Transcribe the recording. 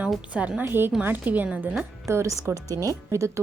ಉಪ್ಸಾರನ್ನ ಹೇಗೆ ಮಾಡ್ತೀವಿ ಅನ್ನೋದನ್ನು ತೋರಿಸ್ಕೊಡ್ತೀನಿ. ಇದು.